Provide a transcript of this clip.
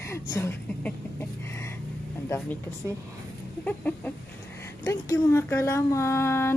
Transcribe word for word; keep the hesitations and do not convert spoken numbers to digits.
Sorry. Ang dami kasi. Thank you mga kalaman.